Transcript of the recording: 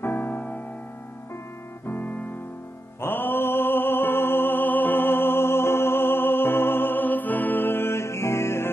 Father, hear.